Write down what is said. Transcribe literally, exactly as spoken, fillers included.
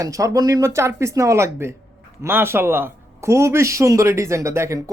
সর্বনিম্ন চার পিস নেওয়া লাগবে। মাশাল্লাহ, খুবই সুন্দর এই ডিজাইনটা দেখেন।